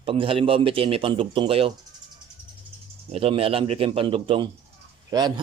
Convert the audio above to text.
Pag halimbawa bitin, may pandugtong kayo. Ito, may alambre kayong pandugtong. So yan.